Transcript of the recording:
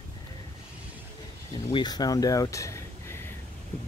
And we found out.